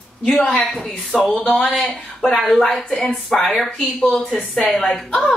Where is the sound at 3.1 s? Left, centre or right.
Centre.